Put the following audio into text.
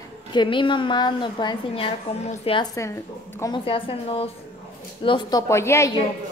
Que mi mamá nos va a enseñar cómo se hacen los topollillos.